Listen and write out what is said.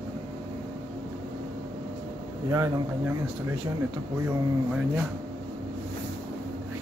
Yan ang kanyang installation. Ito po yung ano niya.